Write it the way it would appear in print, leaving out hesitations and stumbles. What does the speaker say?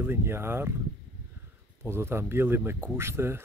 Një arrë, po do ta mbjellim me kushte.